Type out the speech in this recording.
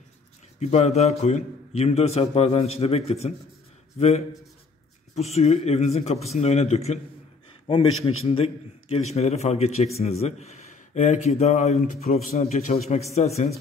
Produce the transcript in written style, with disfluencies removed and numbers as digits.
Bir bardağa koyun. 24 saat bardağın içinde bekletin. Ve bu suyu evinizin kapısının önüne dökün. 15 gün içinde gelişmeleri fark edeceksinizdir. Eğer ki daha ayrıntı profesyonel bir şey çalışmak isterseniz.